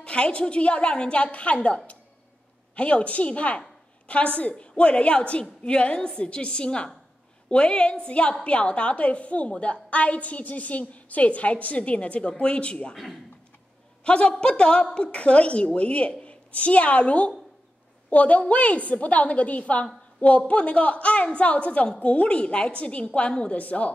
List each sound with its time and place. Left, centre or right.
0.0 s a woman's voice: left
12.9 s a man's voice: centre
14.0 s a woman's voice: centre